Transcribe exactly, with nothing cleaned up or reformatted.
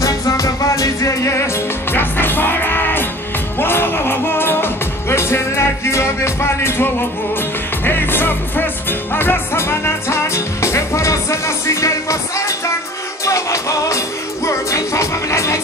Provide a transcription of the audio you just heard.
On the valleys, yeah, yeah. Rastafari, whoa, whoa, whoa, whoa. Pretend like you have the valleys, whoa, whoa, whoa. Hey, something first, a Rasta man attack. Emperor Selassie gave us Satan, whoa, whoa, whoa. Working for Babylon.